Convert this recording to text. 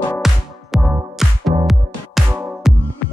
(no speech)